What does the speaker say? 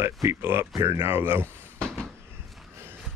Let people up here now, though.